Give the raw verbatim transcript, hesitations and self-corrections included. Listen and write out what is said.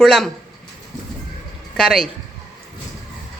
குளம் கரை.